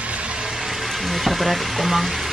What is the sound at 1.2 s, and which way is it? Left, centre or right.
Speech, centre.